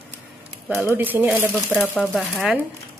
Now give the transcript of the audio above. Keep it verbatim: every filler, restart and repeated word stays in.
Lalu di sini ada beberapa bahan.